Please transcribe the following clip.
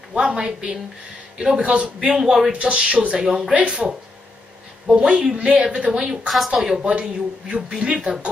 Why am I being, because being worried just shows that you're ungrateful. But when you lay everything, when you cast out your burden, you believe that God.